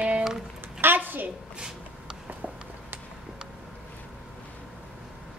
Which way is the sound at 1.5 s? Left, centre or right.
Centre.